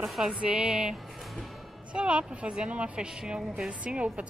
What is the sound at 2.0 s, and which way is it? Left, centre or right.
A woman's voice, centre.